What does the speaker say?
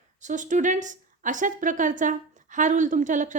So students, अशाच प्रकारचा हा रूल तुमच्या लक्षात.